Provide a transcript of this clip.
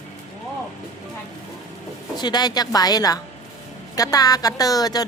โอ้ สิได้จักใบล่ะ กะตากะเตอเจ้า